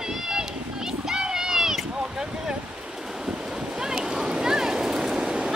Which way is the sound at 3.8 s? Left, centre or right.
Centre.